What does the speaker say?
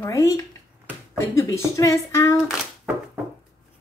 Break. Because you could be stressed out.